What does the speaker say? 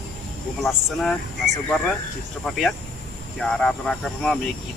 බොහොම ලස්සන රසබර චිත්‍රපටයක්. ඉතින් ආරාධනා කරනවා මේ ගීත.